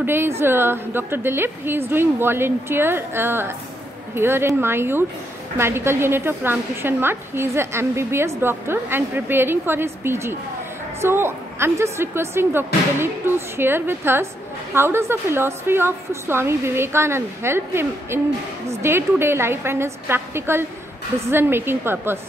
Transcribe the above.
Today is Dr. Dilip. He is doing volunteer here in Mayur Medical Unit of Ramakrishna Math. He is a MBBS doctor and preparing for his PG. So I'm just requesting Dr. Dilip to share with us how does the philosophy of Swami Vivekanand help him in his day-to-day life and his practical decision-making purpose.